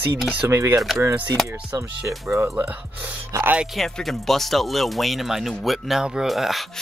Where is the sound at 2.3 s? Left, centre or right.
Right.